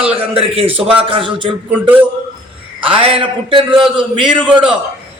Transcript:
అందరికీ శుభాకాంక్షలు తెలుపుకుంటూ ఆయన పుట్టినరోజు మీరు కూడా.